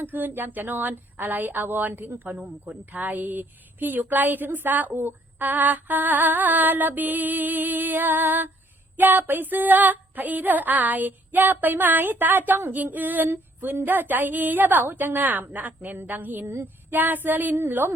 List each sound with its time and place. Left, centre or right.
0.0 s speech: right